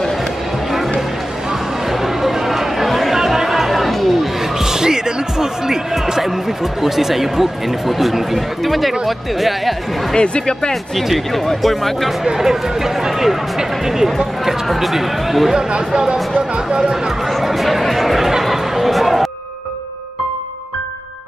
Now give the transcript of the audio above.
Shit, that looks so sleek. It's like moving photos. It's like your book and the photo is moving. Itu macam Harry Potter. Yeah. Hey, zip your pants. Kita. Oi, makan. Catch of the day. Catch of the day.